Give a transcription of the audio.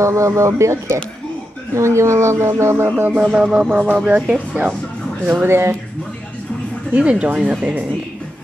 Little, little, little beer kiss. You want to give him a little, little, little, little, little, little, little, little, little beer kiss? Yep. He's over there. He's enjoying this, I think.